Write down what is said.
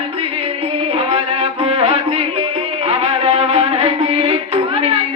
அவளை போற்றி அவளை வணங்கி கும்மி.